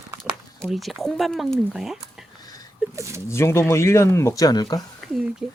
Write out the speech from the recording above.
우리 이제 콩밥 먹는 거야? 이 정도면 1년 먹지 않을까? 그게.